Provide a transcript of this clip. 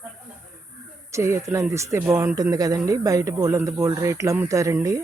చేయూతను అందిస్తే బాగుంటుంది కదండి. బయట బోలంత బోల్ రేట్లు అమ్ముతారండి.